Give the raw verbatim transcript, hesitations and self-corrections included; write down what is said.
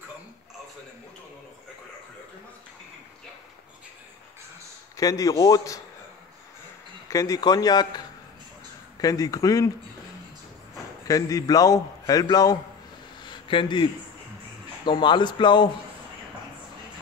Kommen, auch wenn der Motor nur noch Öckel, Öckel, Öckel macht? Ja, okay, krass. Candy Rot, Candy Cognac, Candy Grün, Candy Blau, Hellblau, Candy normales Blau.